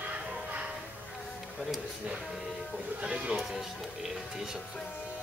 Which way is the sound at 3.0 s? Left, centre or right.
Centre.